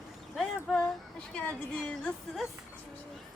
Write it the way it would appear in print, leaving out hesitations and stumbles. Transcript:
Merhaba, hoş geldiniz. Nasılsınız?